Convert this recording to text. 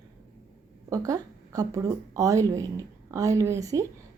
ఒక కప్పుడు ఆయిల్ వేయండి. ఆయిల్ వేసి.